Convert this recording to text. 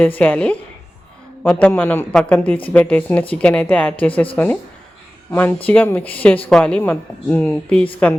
చేసేయాలి. మొత్తం మనం పక్కన తీసి పెట్టేసిన చికెన్ అయితే యాడ్ చేసేసుకొని మంచిగా మిక్స్ చేసుకోవాలి పీస్కి.